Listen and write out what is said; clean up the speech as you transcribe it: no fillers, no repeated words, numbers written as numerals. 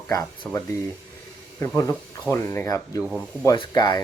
กราบสวัสดี เพื่อนๆทุกคนนะครับ อยู่ผมครูบอยสกาย